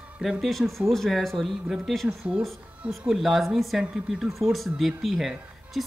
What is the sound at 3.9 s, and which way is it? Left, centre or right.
Speech, centre.